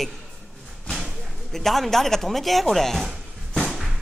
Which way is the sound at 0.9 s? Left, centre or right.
Centre.